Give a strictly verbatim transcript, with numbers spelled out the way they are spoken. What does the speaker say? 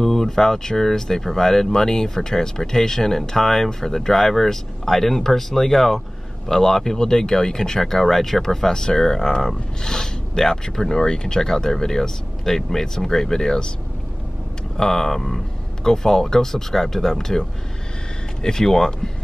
Food vouchers. They provided money for transportation and time for the drivers. I didn't personally go, but a lot of people did go. You can check out Rideshare Professor, um, the Apptrepreneur. You can check out their videos. They made some great videos. Um, go follow, go subscribe to them too, if you want.